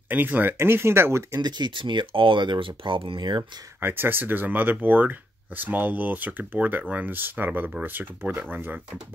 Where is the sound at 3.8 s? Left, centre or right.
Right.